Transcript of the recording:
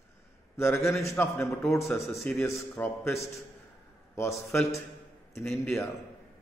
The recognition of nematodes as a serious crop pest was felt in India.